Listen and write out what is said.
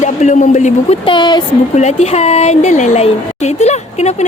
Tidak perlu membeli buku teks, buku latihan dan lain-lain. Okay, itulah kenapa.